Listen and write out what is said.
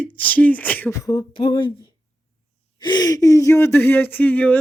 Чікі бобоні. І йоду, як йод.